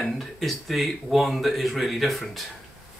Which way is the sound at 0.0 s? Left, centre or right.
Centre.